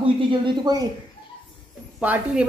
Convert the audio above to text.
इतनी जल्दी तो कोई पार्टी नहीं।